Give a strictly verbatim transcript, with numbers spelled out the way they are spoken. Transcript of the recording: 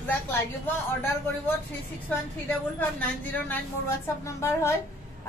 যাক লাগিব অৰ্ডাৰ কৰিব three six one three double five nine zero nine মোৰ হোৱাটছআপ নাম্বাৰ হয়।